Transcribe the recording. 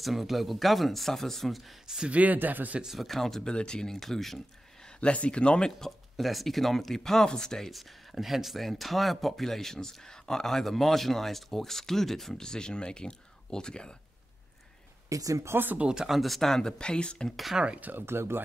Of global governance suffers from severe deficits of accountability and inclusion. Less economically powerful states, and hence their entire populations, are either marginalized or excluded from decision-making altogether. It's impossible to understand the pace and character of globalization.